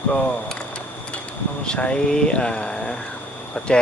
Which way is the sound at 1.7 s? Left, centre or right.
Centre.